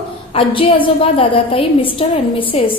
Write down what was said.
आजी आजोबा, दादाताई, mister and Mrs.